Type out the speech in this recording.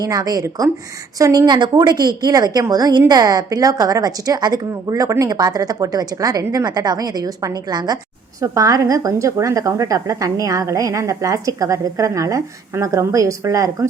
க்ளீனாகவே இருக்கும். ஸோ நீங்கள் அந்த கூடைக்கு கீழே வைக்கும் போதும் இந்த பில்லோ கவரை வச்சுட்டு அதுக்கு உள்ளே கூட நீங்கள் பாத்திரத்தை போட்டு வச்சுக்கலாம். ரெண்டு மெத்தடாகவும் இதை யூஸ் பண்ணிக்கலாங்க. ஸோ பாருங்கள், கொஞ்சம் கூட அந்த கவுண்டர் டாப்பில் தண்ணி ஆகலை. ஏன்னா அந்த பிளாஸ்டிக் கவர் இருக்கிறதுனால நமக்கு ரொம்ப யூஸ்ஃபுல்லாக இருக்கும்.